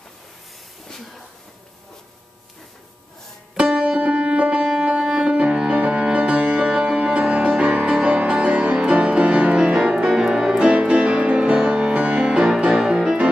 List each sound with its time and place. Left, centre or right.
3.5 s music: centre
4.6 s music: centre
6.7 s music: centre